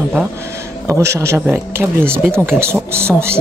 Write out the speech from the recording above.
Sympa, rechargeable avec câble USB, donc elles sont sans fil.